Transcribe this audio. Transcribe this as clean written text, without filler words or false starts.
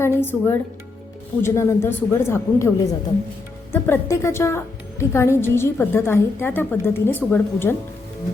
आणि सुगड पूजनानंतर सुगड झाकून ठेवले जातात. तर प्रत्येकाच्या ठिकाणी जी जी पद्धत आहे त्या त्या पद्धतीने सुगड पूजन.